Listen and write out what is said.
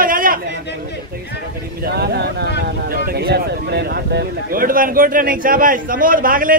Good one, good running, शाबाश। समोर भागले।